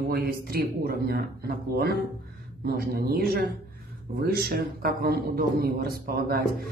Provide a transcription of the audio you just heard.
У него есть три уровня наклона. Можно ниже, выше, как вам удобнее его располагать.